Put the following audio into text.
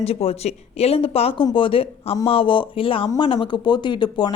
போச்சு. எழுந்து பார்க்கும்போது அம்மாவோ இல்லை அம்மா நமக்கு போத்தி விட்டு போன.